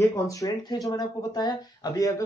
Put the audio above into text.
ये कॉन्स्ट्रेंट थे जो मैंने आपको बताया। अभी अगर।